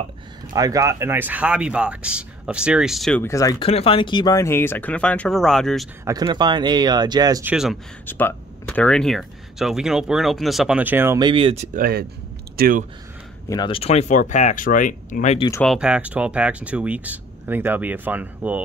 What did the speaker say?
I've got a nice hobby box of Series 2 because I couldn't find a Ke'Bryan Hayes, I couldn't find a Trevor Rogers, I couldn't find a Jazz Chisholm, but they're in here. So if we can, we're gonna open this up on the channel. Maybe it's do, you know, there's 24 packs, right? We might do 12 packs, 12 packs in 2 weeks. I think that'll be a fun little